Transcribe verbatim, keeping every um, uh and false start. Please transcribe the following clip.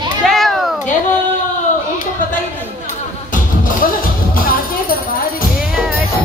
जय हो। जय हो। उनको पता ही नहीं। बोलो साचे दरबार।